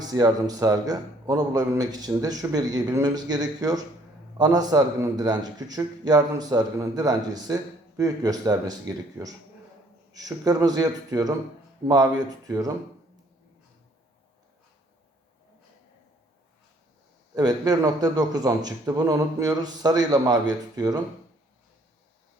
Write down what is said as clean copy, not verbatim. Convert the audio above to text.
Yardım sargı? Onu bulabilmek için de şu bilgiyi bilmemiz gerekiyor. Ana sargının direnci küçük, yardım sargının direnci ise büyük göstermesi gerekiyor. Şu kırmızıya tutuyorum, maviye tutuyorum. Evet, 1.9 ohm çıktı. Bunu unutmuyoruz. Sarıyla maviye tutuyorum.